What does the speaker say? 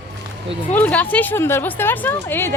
ফুল গাছই সুন্দর, বুঝতে পারছো? এই।